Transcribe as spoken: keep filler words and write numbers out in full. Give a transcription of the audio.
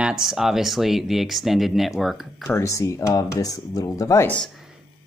That's obviously the extended network courtesy of this little device.